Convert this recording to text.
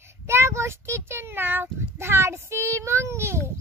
त्या गोष्टीचे नाव धाडसी मुंगी.